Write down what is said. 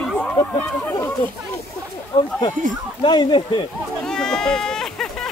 ないね。